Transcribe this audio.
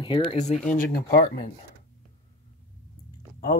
Here is the engine compartment. All